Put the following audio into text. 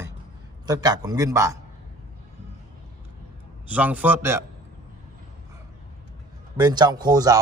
Tất cả còn nguyên bản. Gioăng phớt đây ạ. Bên trong khô ráo.